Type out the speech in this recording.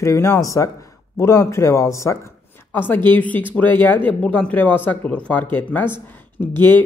Türevini alsak, buradan türev alsak. Aslında g üssü x buraya geldi ya, buradan türev alsak da olur, fark etmez. Şimdi g